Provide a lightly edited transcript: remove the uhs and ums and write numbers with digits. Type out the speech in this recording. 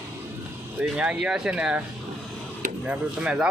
તો એ ત્યાં ગયા છે ને, મેં કીધું તમે જાઓ.